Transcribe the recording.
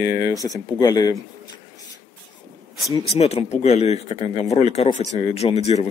С этим пугали, с мэтром пугали их, как они там в роли коров эти Джона Дира.